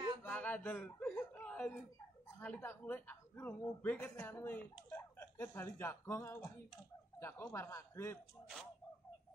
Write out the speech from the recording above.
Ra kandel. Sekali tak kulik aku ki rong ngombe ket nganu e. Ket bali jagong aku ki. Jagong bar magrib.